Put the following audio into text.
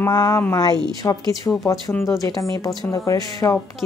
মাই সব কিছু পছন্দ, যেটা মেয়ে পছন্দ করে সব।